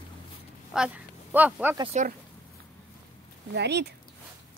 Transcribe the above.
Вот. О, костер. Горит.